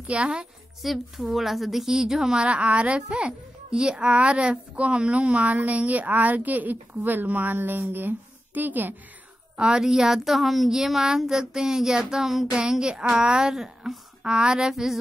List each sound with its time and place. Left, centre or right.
0.0 s a woman's voice: centre
0.8 s a woman's voice: centre; by 8.9 s right
9.6 s a woman's voice: centre